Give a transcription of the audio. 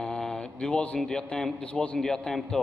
This was in the attempt.